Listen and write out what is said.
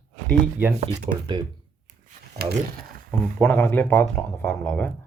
TN equal to, அதாவது நம்ம போன கணக்கிலே பார்த்துட்டோம் அந்த ஃபார்முலாவை.